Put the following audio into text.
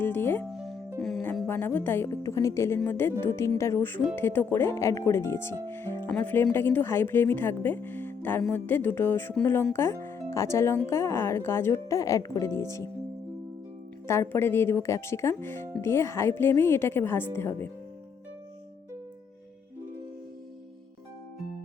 দিয়ে আমি বানাবো, তাই একটুখানি তেলের মধ্যে 2-3টা রসুন থেতো করে অ্যাড করে দিয়েছি। আমার ফ্লেমটা কিন্তু হাই ফ্লেমই থাকবে। তার মধ্যে দুটো শুকনো লঙ্কা, কাঁচা লঙ্কা আর গাজরটা অ্যাড করে দিয়েছি। তারপরে দিয়ে দিব ক্যাপসিকাম, দিয়ে হাই ফ্লেমেই এটাকে ভাজতে হবে।